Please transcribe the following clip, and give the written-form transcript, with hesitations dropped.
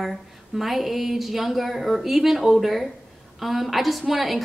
My age, younger, or even older, I just want to